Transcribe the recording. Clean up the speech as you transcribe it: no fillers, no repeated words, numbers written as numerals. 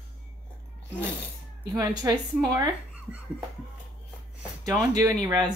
You want to try some more? Don't do any.